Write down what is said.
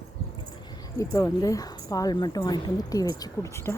இப்போ வந்து பால் மட்டும் வாங்கிட்டு வந்து டீ வச்சு குடிச்சிட்டா.